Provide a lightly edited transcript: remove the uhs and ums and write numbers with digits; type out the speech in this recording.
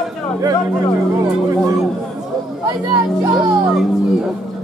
Ajde, čao!